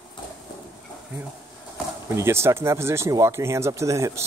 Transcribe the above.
When you get stuck in that position, you walk your hands up to the hips.